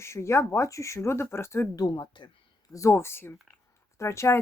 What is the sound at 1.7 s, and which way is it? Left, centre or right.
Speech, left.